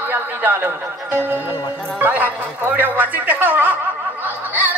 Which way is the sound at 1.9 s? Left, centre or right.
Right.